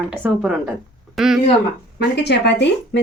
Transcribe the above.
Super ఉంటుంది. ఇదిగోమ్మా మనకి చపాతీ.